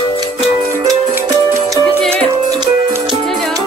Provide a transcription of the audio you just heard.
谢谢，谢谢。